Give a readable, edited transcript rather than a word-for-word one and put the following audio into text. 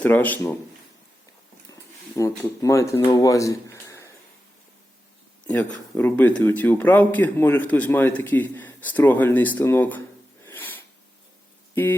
Страшно. От тут майте на увазі, як робити оті оправки. Може, хтось має такий строгальний станок. І